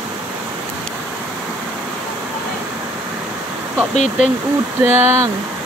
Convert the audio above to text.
Kok piting udang.